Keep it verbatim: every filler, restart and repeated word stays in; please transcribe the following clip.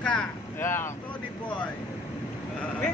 Ka. Yeah. Tony Boy.